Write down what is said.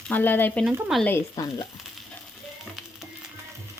మళ్ళీ అది అయిపోయినాక మళ్ళీ వేస్తాను అందులో.